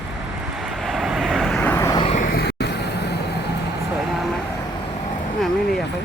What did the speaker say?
สวยงามไหม แม่ไม่ได้อยากไป